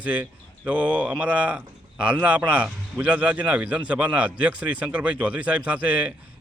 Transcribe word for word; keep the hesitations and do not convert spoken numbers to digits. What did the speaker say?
છે. તો અમારા હાલના આપણા ગુજરાત રાજ્યના વિધાનસભાના અધ્યક્ષ શ્રી શંકરભાઈ ચૌધરી સાહેબ સાથે.